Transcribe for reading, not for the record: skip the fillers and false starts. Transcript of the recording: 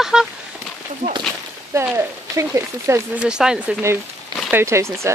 The trinkets, it says there's a sign that says no photos.